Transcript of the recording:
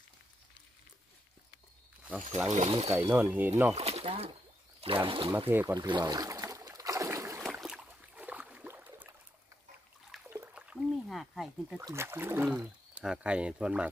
เอา หลังนี่มันไก่นอนเห็นเนาะ จ้า ยามขึ้นมาเทก่อนพี่น้อง มันมีฮากไข่เป็นตะถือ ฮากไข่ส่วนมาก